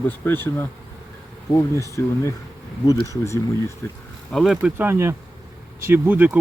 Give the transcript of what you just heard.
Забезпечена повністю, у них буде що в зиму їсти. Але питання, чи буде.